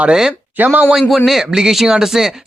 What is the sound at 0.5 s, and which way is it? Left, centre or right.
Speech, right.